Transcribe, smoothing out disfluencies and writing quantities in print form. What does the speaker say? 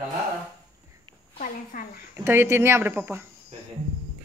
Ensalada. ¿Cuál ensalada? Todavía tiene hambre, papá. Sí.